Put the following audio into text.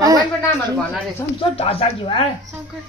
भगवानको नामहरू भन रे।